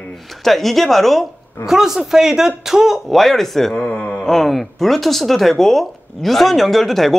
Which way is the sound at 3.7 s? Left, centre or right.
Left.